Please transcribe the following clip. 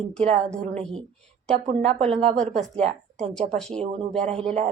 भिंतीला धरूनही. त्या पुन्हा पलंगावर बसल्या. त्यांच्यापाशी येऊन उभ्या राहिलेल्या.